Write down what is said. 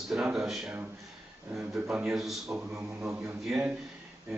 Wzdraga się, by Pan Jezus obmył mu nogi. On wie,